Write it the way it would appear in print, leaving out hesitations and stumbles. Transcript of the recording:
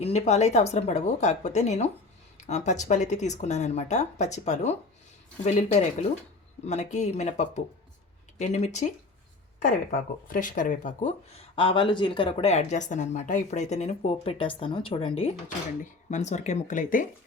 ఇన్ని పాలు అయితే అవసరం పడవు, కాకపోతే నేను పచ్చిపాలు అయితే తీసుకున్నాను అనమాట. పచ్చిపాలు, వెల్లుల్లిపాయ రేకలు, మనకి మినపప్పు, ఎండుమిర్చి, కరివేపాకు, ఫ్రెష్ కరివేపాకు, ఆవాలు, జీలకర్ర కూడా యాడ్ చేస్తాను అనమాట. ఇప్పుడైతే నేను పోపు పెట్టేస్తాను. చూడండి చూడండి మన సొరకాయ ముక్కలు అయితే.